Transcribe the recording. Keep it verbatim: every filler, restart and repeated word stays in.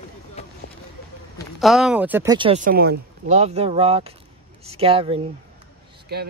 Oh, it's a picture of someone. Love the Rock Scavenging.